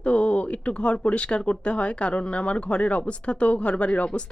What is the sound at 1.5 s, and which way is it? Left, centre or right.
A woman's voice, left.